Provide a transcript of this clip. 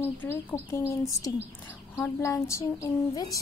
Pre-cooking in steam. Hot blanching in which